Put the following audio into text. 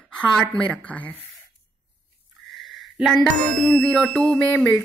Heart में रखा है। लंदन 1802 में।